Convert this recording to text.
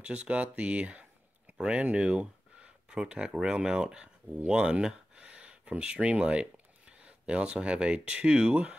Just got the brand new ProTac Rail Mount 1 from Streamlight. They also have a 2.